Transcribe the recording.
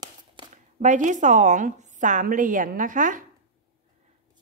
ใบที่สองสามเหรียญนะคะ